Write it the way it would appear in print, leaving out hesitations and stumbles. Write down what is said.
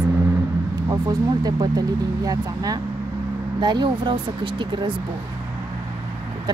Au fost multe bătălii din viața mea, dar eu vreau să câștig războiul. Cu